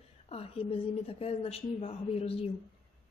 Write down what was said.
a je mezi nimi také značný váhový rozdíl.